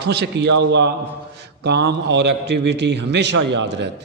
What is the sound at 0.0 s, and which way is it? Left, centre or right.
A man's voice, right.